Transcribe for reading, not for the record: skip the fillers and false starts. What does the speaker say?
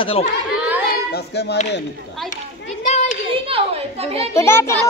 चलो। कस के मारे अमित का।